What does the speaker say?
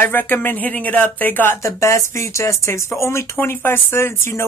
I recommend hitting it up. They got the best VHS tapes for only 25 cents. You know